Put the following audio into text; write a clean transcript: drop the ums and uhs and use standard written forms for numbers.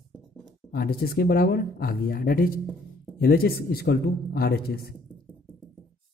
RHS के बराबर आ गया, that is LHS equal to RHS।